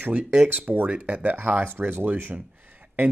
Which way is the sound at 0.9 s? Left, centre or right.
Right.